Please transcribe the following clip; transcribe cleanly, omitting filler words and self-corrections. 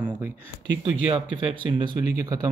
हो गई। ठीक, तो ये आपके facts Indus valley के ख़त्म।